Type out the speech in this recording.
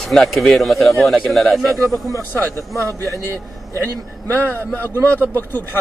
شفناك كبير ومثل ابونا قلنا لا شيء. المقلب أكون معك صادق، ما هو يعني ما أقول ما طبقتوه.